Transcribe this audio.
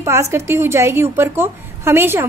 पास करती हुई जाएगी ऊपर को हमेशा।